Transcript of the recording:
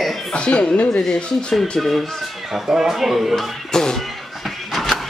She ain't new to this. She true to this. I thought I was.